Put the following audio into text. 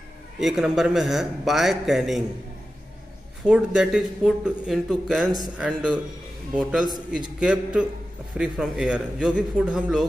एक नंबर में है by canning. Food that is put into cans and bottles is kept free from air. जो भी food हम लोग